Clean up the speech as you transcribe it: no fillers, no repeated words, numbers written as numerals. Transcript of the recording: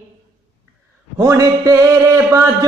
हुण तेरे बाझों।